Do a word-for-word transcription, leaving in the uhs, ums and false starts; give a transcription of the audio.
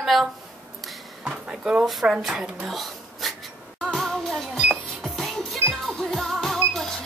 Treadmill. My good old friend treadmill.